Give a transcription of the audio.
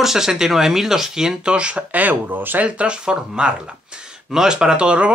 Por 69.200 euros el transformarla. No es para todos los